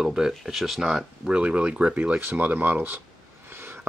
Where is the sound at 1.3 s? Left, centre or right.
Right.